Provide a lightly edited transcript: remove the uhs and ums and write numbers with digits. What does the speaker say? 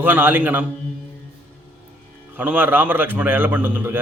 குகன் ஆலிங்கனம். ஹனுமார் ராமர் லக்ஷ்மணர் ஏழை பண்ணி வந்துருக்கார்.